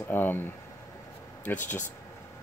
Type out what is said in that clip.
It's just